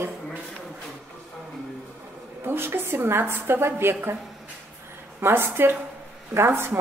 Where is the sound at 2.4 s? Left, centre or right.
Right.